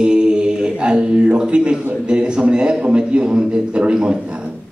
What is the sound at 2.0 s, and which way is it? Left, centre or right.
A man's voice, centre.